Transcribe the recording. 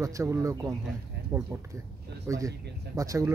বাচ্চা বললেও কম হয় পলপটকে। ওই যে বাচ্চাগুলো।